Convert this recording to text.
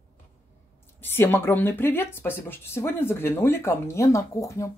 Всем огромный привет! Спасибо, что сегодня заглянули ко мне на кухню.